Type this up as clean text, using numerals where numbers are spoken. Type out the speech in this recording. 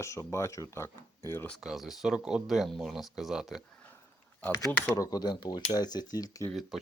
Що бачу, так і розказую. 41, можна сказати. А тут 41 виходить тільки від